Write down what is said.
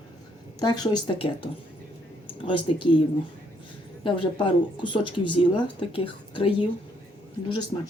Так що ось таке то. Ось такі йому. Я вже пару кусочків з'їла, таких країв. Дуже смачно.